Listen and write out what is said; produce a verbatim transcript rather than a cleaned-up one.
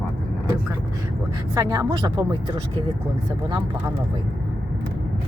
Ти в Карп- О, Саня, а можна помити трошки віконце, бо нам погано видно.